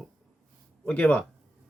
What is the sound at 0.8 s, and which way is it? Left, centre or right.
Speech, left.